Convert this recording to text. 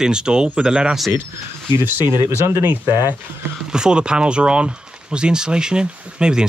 Install with the lead acid, you'd have seen that it was underneath there before the panels are on. Was the insulation in? Maybe the